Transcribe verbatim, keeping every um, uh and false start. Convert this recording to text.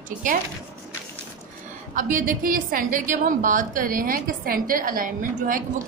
ठीक है। अब ये देखिए, ये सेंटर की अब हम बात कर रहे हैं कि सेंटर अलाइनमेंट जो है कि वो।